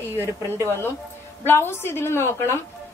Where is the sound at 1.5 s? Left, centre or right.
Left.